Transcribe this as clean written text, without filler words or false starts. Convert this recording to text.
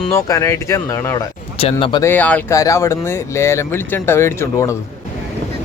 നോക്കാനായിട്ട് ചെന്നാണ് അവിടെ. ചെന്നപ്പോ ആൾക്കാർ അവിടുന്ന് ലേലം വിളിച്ചിട്ടാ മേടിച്ചോണ്ട് പോണത്.